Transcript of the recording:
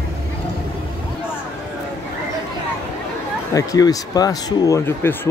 Aqui o espaço onde o pessoal